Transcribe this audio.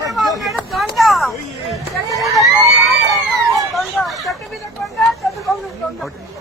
దొంగ, చెట్టు మీద కొంగ, చంద్రబాబు నాయుడు దొంగ, చెట్టు మీద కొంగ, చంద్రబాబు నాయుడు దొంగ.